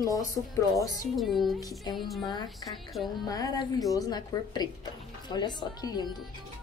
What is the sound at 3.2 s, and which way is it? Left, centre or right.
A woman's voice, centre.